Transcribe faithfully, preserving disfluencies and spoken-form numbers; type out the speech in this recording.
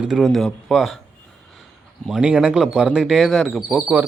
எடுத்துகிட்டு வந்து அப்பா மணிக்கணக்கில் பறந்துக்கிட்டே தான் இருக்குது போக்குவரத்து.